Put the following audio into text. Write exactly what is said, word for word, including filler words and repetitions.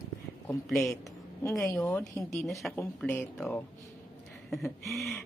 Kumpleto. Ngayon, hindi na siya kumpleto.